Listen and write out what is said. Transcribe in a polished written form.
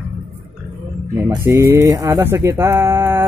Ini masih ada sekitar